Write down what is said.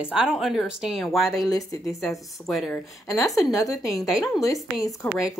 I don't understand why they listed this as a sweater. And that's another thing. They don't list things correctly.